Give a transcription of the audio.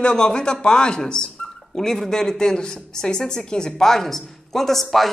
Leu 90 páginas, o livro dele tendo 615 páginas, quantas páginas